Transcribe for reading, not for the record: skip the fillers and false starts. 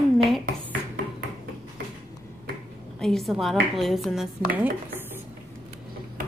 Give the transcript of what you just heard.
Mix. I used a lot of blues in this mix.